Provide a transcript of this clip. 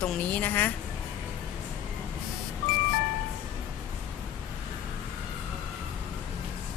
ตรงนี้นะคะ